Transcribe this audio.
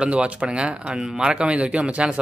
தொடர்ந்து வாட்ச் பண்ணுங்கள். அண்ட் மறக்காம இது வரைக்கும் நம்ம சேனல்.